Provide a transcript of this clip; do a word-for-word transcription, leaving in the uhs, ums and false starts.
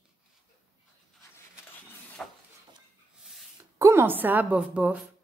Comment ça, bof bof?